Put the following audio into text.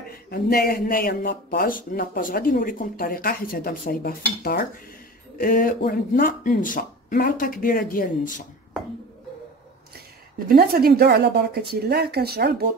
عندنا هنايا ال nappage. ال nappage غادي نوريكم الطريقة حيت هذا مصايبه في الدار. وعندنا النشا، معلقه كبيرة ديال النشا. البنات غادي نبداو على بركة الله. كنشعل.